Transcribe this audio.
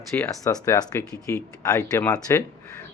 আস্তে আস্তে আজকে কি কি আইটেম আছে।